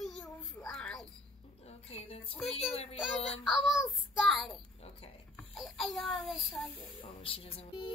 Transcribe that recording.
You fly. Okay, that's for you, everyone. It's almost done. Okay. I don't want to show you. Oh, she doesn't.